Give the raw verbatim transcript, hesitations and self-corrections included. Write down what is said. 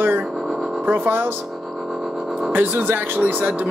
Profiles. This was actually said to